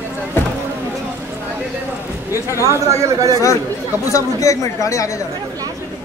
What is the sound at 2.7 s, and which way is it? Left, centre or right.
Speech, right.